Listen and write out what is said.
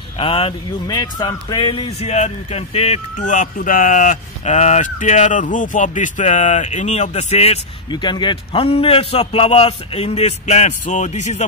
And you make some trellis here. You can take to up to the stair or roof of this any of the sheds. You can get hundreds of flowers in these plants. So this is the